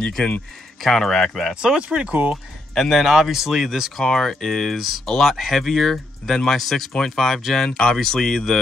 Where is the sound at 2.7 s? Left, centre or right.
Centre.